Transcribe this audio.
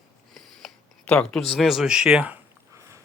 Так, тут знизу ще.